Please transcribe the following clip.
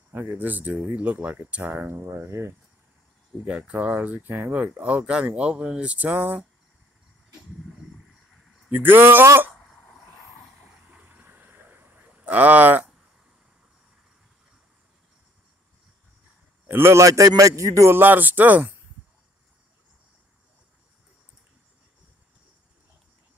Look at this dude. He looked like a tyrant right here. We got cars. We can't look. Oh, got him opening his tongue. You good up? All right. It look like they make you do a lot of stuff.